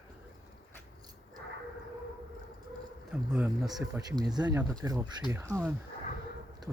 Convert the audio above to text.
Tam byłem nasypać im jedzenia, dopiero przyjechałem. Tu.